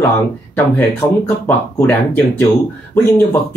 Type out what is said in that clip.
Loạn trong hệ thống cấp bậc của đảng Dân Chủ với những nhân vật.